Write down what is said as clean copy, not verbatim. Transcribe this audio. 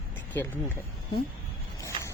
கேளுங்க.